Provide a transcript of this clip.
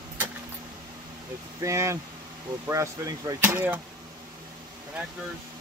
There's the fan, little brass fittings right there, connectors.